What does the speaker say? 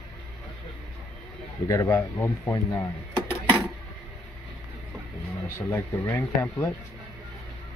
We got about 1.9. We're going to select the ring template.